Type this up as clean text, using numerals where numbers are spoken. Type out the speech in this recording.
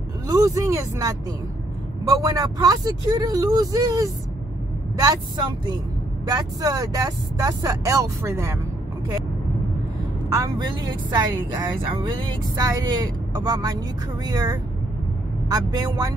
Losing is nothing. But when a prosecutor loses, that's something. That's a L for them, okay? I'm really excited, guys. I'm really excited about my new career. I've been wanting